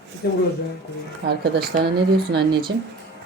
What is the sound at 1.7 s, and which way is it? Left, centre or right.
Speech, right.